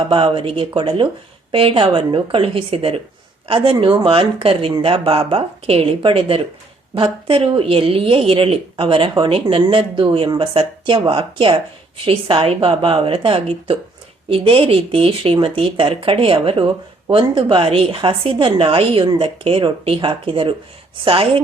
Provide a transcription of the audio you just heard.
ಬಾಬಾ ಅವರಿಗೆ ಕೊಡಲು ಪೇಡಾವನ್ನು ಕಳುಹಿಸಿದರು. ಅದನ್ನು ಮಾನ್ಕರ್ರಿಂದ ಬಾಬಾ ಕೇಳಿ ಪಡೆದರು. ಭಕ್ತರು ಎಲ್ಲಿಯೇ ಇರಲಿ, ಅವರ ಹೊಣೆ ನನ್ನದ್ದು ಎಂಬ ಸತ್ಯವಾಕ್ಯ ಶ್ರೀ ಸಾಯಿಬಾಬಾ ಅವರದಾಗಿತ್ತು. ಇದೇ ರೀತಿ ಶ್ರೀಮತಿ ತರ್ಖಡೆ ಅವರು ಒಂದು ಬಾರಿ ಹಸಿದ ನಾಯಿಯೊಂದಕ್ಕೆ ರೊಟ್ಟಿ ಹಾಕಿದರು.